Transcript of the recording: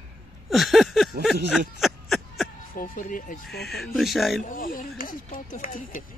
What is it? 4 for it's 4 for Rushine. Oh, yeah, this is part of cricket.